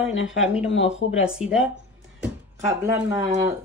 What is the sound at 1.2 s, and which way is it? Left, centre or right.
Speech, centre.